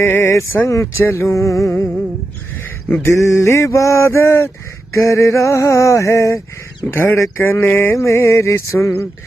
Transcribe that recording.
संग चलूं, दिल इबादत कर रहा है, धड़कने मेरी सुन।